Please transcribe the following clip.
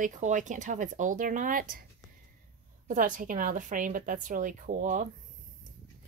Cool. I can't tell if it's old or not without taking it out of the frame, but that's really cool.